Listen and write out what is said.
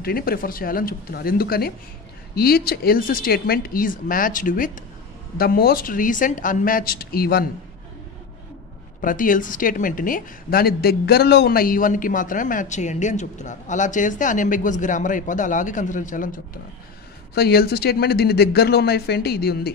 ట్రీని ప్రిఫర్ చేయాలని చెప్తున్నారు. ఎందుకని? Each else statement is matched with the most recent unmatched E1. ప్రతి ఎల్స్ స్టేట్మెంట్ని దాని దగ్గరలో ఉన్న E1కి మాత్రమే మ్యాచ్ చేయండి అని చెప్తున్నారు. అలా చేస్తే అన్ఎంబిగ్వస్ గ్రామర్ అయిపోద్ది, అలాగే కన్సిడర్ చేయాలని చెప్తున్నారు. So else statement దీని దగ్గరలో ఉన్న ఇఫ్ ఏంటి? ఇది ఉంది.